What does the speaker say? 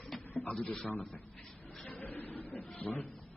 I'll do the sound effect. What?